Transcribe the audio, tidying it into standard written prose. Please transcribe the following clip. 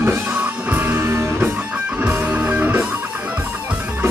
(no speech)